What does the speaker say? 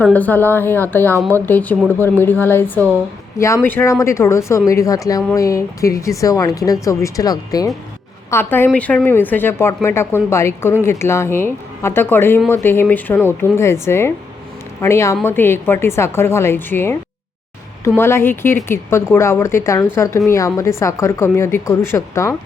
थंड झाला आहे. आता यामध्ये चिमूटभर मीठ घालायचं. या मिश्रणामध्ये थोडंसं मीठ घातल्यामुळे खीरची चव आणखीनच चविष्ट लागते. आता हे मिश्रण मी मिक्सरच्या पॉटमध्ये टाकून बारीक करून घेतलं आहे. आता कढईमध्ये हे मिश्रण ओतून घ्यायचं आहे आणि यामध्ये एक वाटी साखर घालायची आहे. तुम्हाला ही खीर कितपत गोड आवडते त्यानुसार तुम्ही यामध्ये साखर कमी अधिक करू शकता.